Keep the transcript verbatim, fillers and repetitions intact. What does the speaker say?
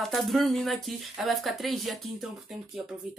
Ela tá dormindo aqui, ela vai ficar três dias aqui, então temos que aproveitar.